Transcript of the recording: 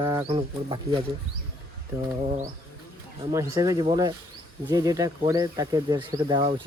এখনও বাকি আছে। তো আমার হিসেবে যে বলে, যে যেটা করে তাকে সেটা দেওয়া উচিত।